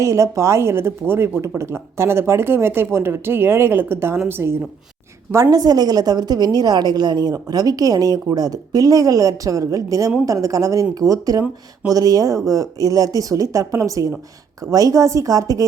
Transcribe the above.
தரையில் பாய் அல்லது போர்வை போட்டு படுக்கலாம். தனது படுக்கை மெத்தை போன்றவற்றை ஏழைகளுக்கு தானம் செய்யணும். வண்ண சேலைகளை தவிர்த்து வெண்ணிற ஆடைகளை அணியணும். ரவிக்கை அணியக்கூடாது. பிள்ளைகள் அற்றவர்கள் தினமும் தனது கணவனின் கோத்திரம் முதலிய எல்லாத்தையும் சொல்லி தர்ப்பணம் செய்யணும். வைகாசி கார்த்திகை.